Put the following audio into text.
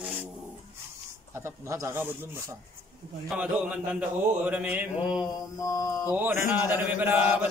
आता पुन्हा जागा बदलून बसा. मधुमन्तन्त ओरमे. पूर्णादर्विपरावत.